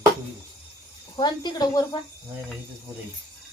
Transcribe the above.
हो आणि तिकडं वर पा. नाही नाही, इथंच बरं आहे.